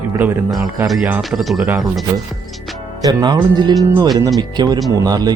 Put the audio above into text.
ഇവിടെ വരുന്ന ആൾക്കാർ യാത്ര തുടരാറുള്ളത്. എറണാകുളം ജില്ലയിൽ നിന്ന് വരുന്ന മിക്കവരും മൂന്നാറിലേക്ക്.